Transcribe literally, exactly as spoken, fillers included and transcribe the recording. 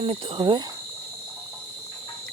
নিতে হবে।